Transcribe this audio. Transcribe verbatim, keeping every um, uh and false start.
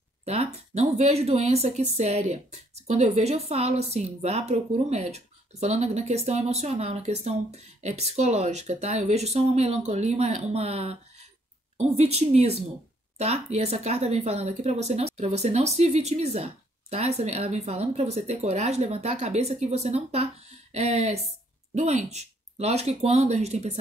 tá? Não vejo doença aqui séria. Quando eu vejo, eu falo assim, vá, procura um médico. Tô falando na questão emocional, na questão é, psicológica, tá? Eu vejo só uma melancolia, uma, uma, um vitimismo, tá? E essa carta vem falando aqui pra você não, pra você não se vitimizar, tá? Essa, ela vem falando pra você ter coragem, levantar a cabeça que você não tá, é, doente. Lógico que quando a gente tem pensamento